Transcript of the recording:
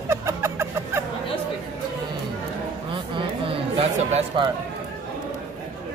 That's the best part.